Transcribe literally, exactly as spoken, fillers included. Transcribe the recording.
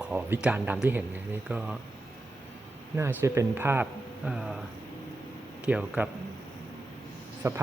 ขอวิจารณ์ตามที่เห็นนะนี่ก็ น่าจะเป็นภาพ เกี่ยวกับ สภาพ